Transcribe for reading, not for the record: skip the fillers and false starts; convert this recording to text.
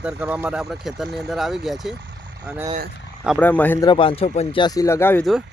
ખેતર કરવા માટે આપણે ખેતરની અંદર આવી ગયા છીએ અને આપણે મહેન્દ્ર 585 લગાવ્યું હતું.